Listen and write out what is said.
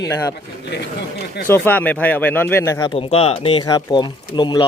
นะครับ โซฟาไม้ไผ่เอาไว้นอนเว้นนะครับ ผมก็นี่ครับผมหนุ่มหล่อ